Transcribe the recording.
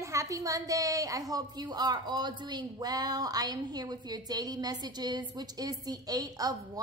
Happy Monday. I hope you are all doing well. I am here with your daily messages, which is the 8 of